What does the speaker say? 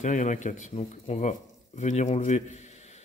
Il y en a 4. Donc on va venir enlever.